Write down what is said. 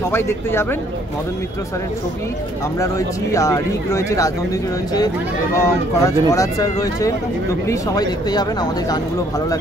সবাই দেখতে যাবেন মদন মিত্র স্যারের ছবি। আমরা রয়েছি, রিক রয়েছে, রাজনন্দিনী রয়েছে এবং খরাজ স্যার রয়েছে। তো প্লিজ সবাই দেখতে যাবেন, আমাদের গানগুলো ভালো লাগে।